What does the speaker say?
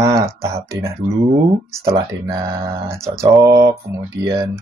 Tahap denah dulu, setelah denah cocok, kemudian.